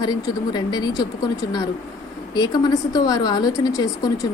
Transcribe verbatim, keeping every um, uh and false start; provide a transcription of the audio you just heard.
సంహరించుదము రండని చెప్పుకొనుచున్నారు. ఏకమనస్సుతో వారు ఆలోచన చేసుకొనుచున్నారు.